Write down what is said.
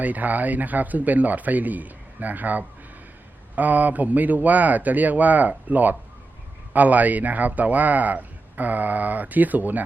ฟท้ายนะครับ ซึ่งเป็นหลอดไฟหรี่นะครับ ผมไม่รู้ว่าจะเรียกว่าหลอด อะไรนะครับ แต่ว่าที่ศูนย์